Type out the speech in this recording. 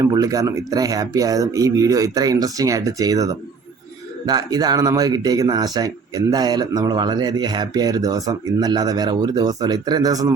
പുള്ളിക്കാരനും ഇത്രയും ഹാപ്പി ആയതും ഈ വീഡിയോ ഇത്രയും ഇൻട്രസ്റ്റിംഗ് ആയിട്ട് ചെയ്തതും. ഇതാണ് നമുക്ക് കിട്ടിയേക്കുന്ന ആശാൻ. എന്തായാലും നമ്മൾ വളരെയധികം ഹാപ്പിയായൊരു ദിവസം ഇന്നല്ലാതെ വേറെ ഒരു ദിവസമല്ല. ഇത്രയും ദിവസം.